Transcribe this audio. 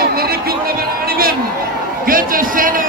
നിറയ്ക്കുന്നവനാണിവൻ. Gajasena.